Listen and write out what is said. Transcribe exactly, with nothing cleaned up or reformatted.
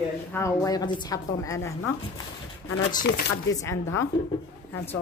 ها هو غادي تحطوا معنا هنا. أنا هادشي تقديت عندها، ها أنتم.